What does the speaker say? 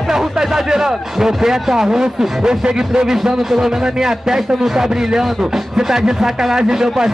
Pé russo tá exagerando. Meu pé tá russo, eu chego improvisando, pelo menos a minha testa não tá brilhando. Cê tá de sacanagem, meu parceiro.